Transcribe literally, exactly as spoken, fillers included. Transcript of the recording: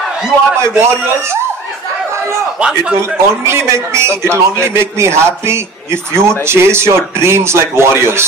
You are my warriors. It will only make me, it will only make me happy if you chase your dreams like warriors.